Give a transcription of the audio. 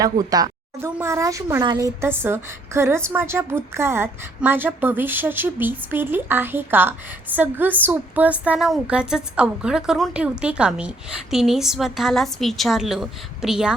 होता. साधू महाराज म्हणाले तसं खरंच माझ्या भूतकाळात माझ्या भविष्याची बीज पेरली आहे का? सगळं सोपं असताना उगाचच अवघड करून ठेवते का मी? तिने स्वतःलाच विचारलं. प्रिया.